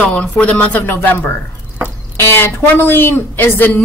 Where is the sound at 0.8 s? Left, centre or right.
Left.